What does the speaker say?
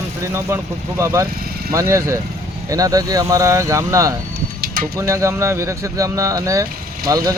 શ્રીનો પણ ખૂબ ખૂબ આભાર માનીએ છીએ. એના થકી અમારા ગામના, સુકુનિયા ગામના, વિરક્ષિત ગામના અને માલગા.